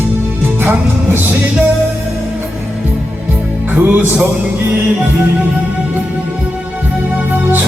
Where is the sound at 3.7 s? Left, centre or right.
Right.